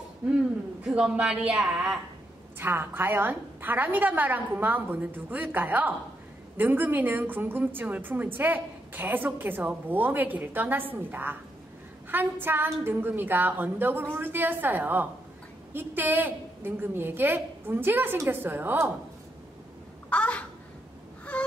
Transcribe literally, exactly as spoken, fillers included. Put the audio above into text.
음, 그건 말이야. 자, 과연 바람이가 말한 고마운 분은 누구일까요? 능금이는 궁금증을 품은 채 계속해서 모험의 길을 떠났습니다. 한참 능금이가 언덕을 오를 때였어요. 이때 능금이에게 문제가 생겼어요. 아,